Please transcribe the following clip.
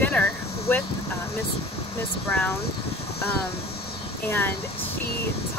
Dinner with Miss Brown, and she